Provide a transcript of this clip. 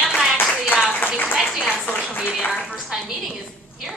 And I actually have been connecting on social media, and our first time meeting is here.